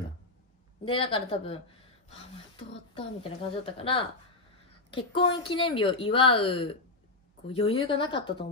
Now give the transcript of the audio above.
で、だから多分、あ、もうやっと終わったみたいな感じだったから、結婚記念日を祝うこう余裕がなかったと思う。